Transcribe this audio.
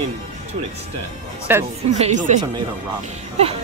To an extent. That's amazing. Still tomato ramen.